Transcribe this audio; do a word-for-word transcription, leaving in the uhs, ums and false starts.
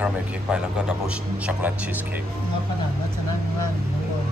คาราเมลเค้กไปแล้วก็ double chocolate cheesecake แล้วขนาดว่าจะนั่งข้างล่างหรือข้างบน